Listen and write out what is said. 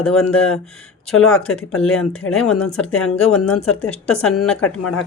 ಅದು ಒಂದು ಚಲೋ ಆಗ್ತೈತಿ ಪಲ್ಯ ಅಂಥೇಳಿ. ಒಂದೊಂದು ಸರ್ತಿ ಹಂಗೆ, ಒಂದೊಂದು ಸರ್ತಿ ಅಷ್ಟು ಸಣ್ಣ ಕಟ್ ಮಾಡಿ.